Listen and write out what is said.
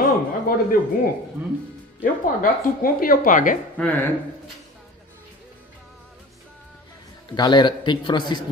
Não, agora deu bom. Eu pagar, tu compra e eu pago, é? É. Galera, tem que Francisco.